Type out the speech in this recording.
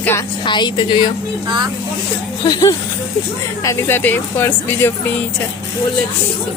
કા હા, ઈ તો જોયો. હા. આની સાથે એક પર્સ બીજો ફ્રી છે. વોલેટ.